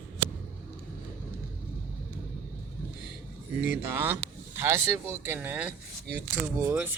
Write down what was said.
입니다. 다시 보기는 유튜브.